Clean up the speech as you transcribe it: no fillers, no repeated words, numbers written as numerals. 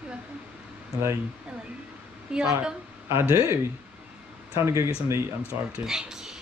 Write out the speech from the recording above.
You're welcome. I love you. I love you. You like them? I do. Time to go get something to eat. I'm starving too. Thank you.